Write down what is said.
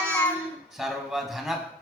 సర్వధన.